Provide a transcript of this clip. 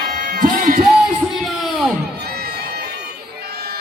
Jai Jai Sriram.